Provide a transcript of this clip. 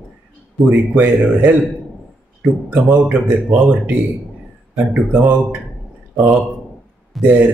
who require our help to come out of their poverty and to come out of their